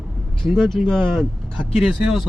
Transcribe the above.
중간중간 갓길에 세워서.